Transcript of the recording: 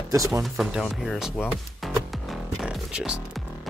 This one from down here as well. And just